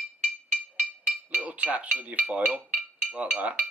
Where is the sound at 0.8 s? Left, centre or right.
Right.